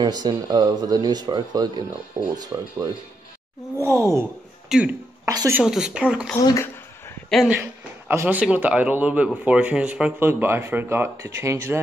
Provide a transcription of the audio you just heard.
Comparison of the new spark plug and the old spark plug. Whoa, dude, I switched out the spark plug, and I was messing with the idle a little bit before I changed the spark plug, but I forgot to change that.